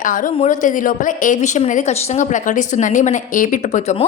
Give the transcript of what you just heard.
6 3వ తేదీ లోపల ఏ విషయం అనేది ఖచ్చితంగా ప్రకటిస్తుందండి మన ఏపీ ప్రభుత్వము.